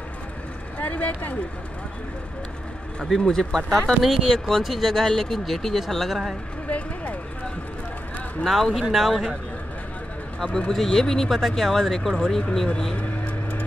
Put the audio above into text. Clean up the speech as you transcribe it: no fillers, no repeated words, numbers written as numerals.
अभी मुझे पता तो नहीं कि ये कौन सी जगह है, लेकिन जेटी जैसा लग रहा है। नाव ही नाव है। अब मुझे ये भी नहीं पता कि आवाज़ रिकॉर्ड हो रही है कि नहीं हो रही है।